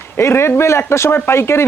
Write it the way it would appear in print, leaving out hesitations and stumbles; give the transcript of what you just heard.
এই red bell একটা সময় পাইকারি।